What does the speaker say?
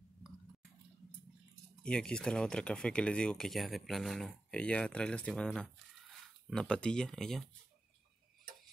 Y aquí está la otra café que les digo que ya de plano no. Ella trae lastimada una patilla, ella.